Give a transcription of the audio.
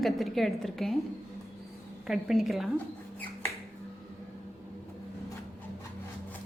கத்திரிக்காய் எடுத்திருக்கேன், கட் பண்ணிக்கலாம்.